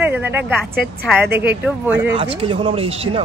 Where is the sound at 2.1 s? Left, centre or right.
Centre.